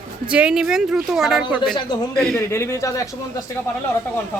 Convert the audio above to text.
যেই নেবেন দ্রুত অর্ডার করবেন। একদম home delivery, delivery charge 150 টাকা পাঠালে অর্ডারটা কনফার্ম।